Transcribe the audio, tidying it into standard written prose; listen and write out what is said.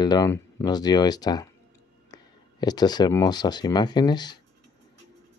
El dron nos dio estas hermosas imágenes.